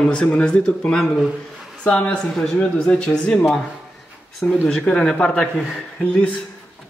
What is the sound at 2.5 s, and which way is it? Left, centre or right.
Speech, centre.